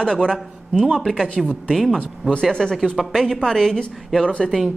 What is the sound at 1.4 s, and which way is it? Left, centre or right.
A man's voice, centre.